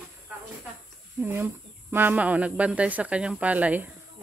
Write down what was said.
Yung mama oh, nagbantay sa kanyang palay.